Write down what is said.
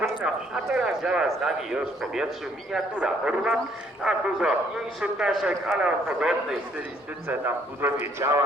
A teraz działa z nami już w powietrzu miniatura orła, a dużo mniejszy ptaszek, ale o podobnej stylistyce tam budowie ciała.